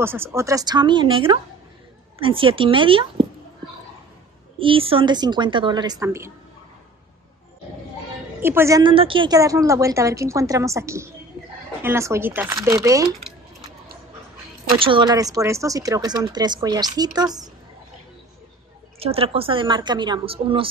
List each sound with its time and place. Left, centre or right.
0.0 s a woman's voice: centre
4.6 s a woman's voice: centre
8.4 s a woman's voice: centre
14.8 s a woman's voice: centre
18.9 s a woman's voice: right